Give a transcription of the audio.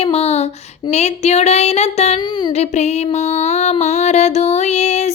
నిత్యుడైన తండ్రి ప్రేమ మారదు.